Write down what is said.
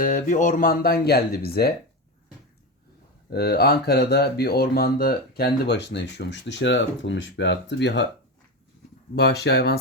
Bir ormandan geldi bize. Ankara'da bir ormanda kendi başına yaşıyormuş. Dışarı atılmış bir attı. Bir vahşi hayvan.